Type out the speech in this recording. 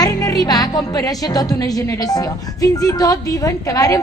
Varen arribar a comparèixer tota una generació. Fins i tot diuen que varen.